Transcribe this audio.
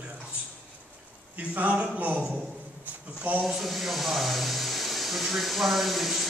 He founded Louisville, the Falls of the Ohio, which required an